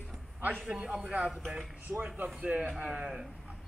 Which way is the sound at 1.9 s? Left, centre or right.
Right.